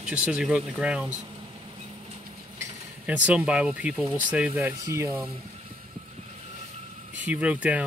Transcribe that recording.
It just says he wrote in the ground. And some Bible people will say that he wrote down.